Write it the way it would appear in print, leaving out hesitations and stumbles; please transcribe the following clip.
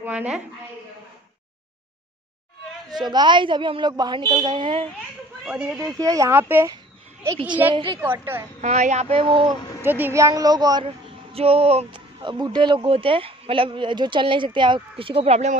भगवान है। So guys अभी हम लोग बाहर निकल गए हैं और ये देखिए यहाँ पे एक पीछे इलेक्ट्रिक ऑटो है। हाँ, यहाँ पे वो जो दिव्यांग लोग और जो बूढ़े लोग होते हैं, मतलब जो चल नहीं सकते या किसी को प्रॉब्लम।